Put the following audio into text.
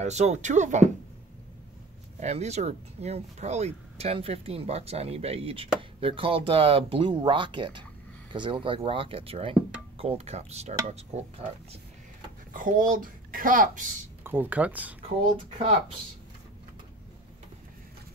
So two of them. And these are, you know, probably 10, 15 bucks on eBay each. They're called Blue Rocket because they look like rockets, right? Cold cups, Starbucks cold cups. Cold cups. Cold cuts? Cold cups.